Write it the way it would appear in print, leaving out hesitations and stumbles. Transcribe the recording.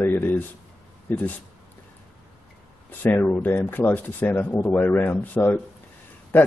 It is center or damn close to center all the way around. So that.